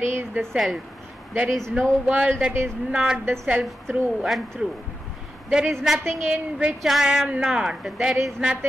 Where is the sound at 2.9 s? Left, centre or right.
Centre.